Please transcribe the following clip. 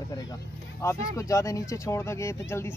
करेगा। आप इसको ज़्यादा नीचे छोड़ दोगे तो जल्दी।